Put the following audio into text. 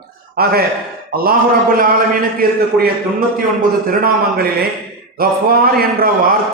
ஆக அல்லாஹ் ரப்புல் ஆலமீனுக்கு இருக்கக்கூடிய 99 திருநாமங்களிலே கஃபார் என்ற வார்த்தை.